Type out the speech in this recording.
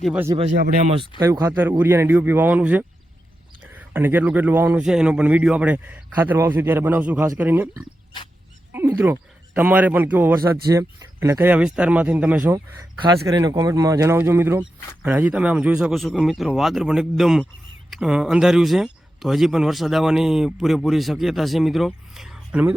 તે પછી આપણે આમાં કયું ખાતર, ઉરિયા અને ડીઓપી વાવવાનું છે અને કેટલું કેટલું વાવવાનું છે, એનો પણ વિડીયો આપણે ખાતર વાવશું ત્યારે બનાવશું. ખાસ કરીને મિત્રો, તમારે પણ કેવો વરસાદ છે અને કયા વિસ્તારમાંથી તમે છો, ખાસ કરીને કોમેન્ટમાં જણાવજો મિત્રો. અને હજી તમે આમ જોઈ શકો છો કે મિત્રો, વાદળ પણ એકદમ અંધાર્યું છે, તો હજી પણ વરસાદ આવવાની પૂરેપૂરી શક્યતા છે મિત્રો. અને મિત્રો.